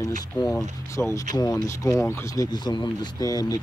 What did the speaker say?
It's gone, so it's gone, it's gone, cause niggas don't understand, niggas.